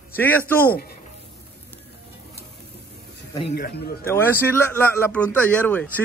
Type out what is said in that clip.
Sigues tú. Te voy a decir la pregunta de ayer, güey. Si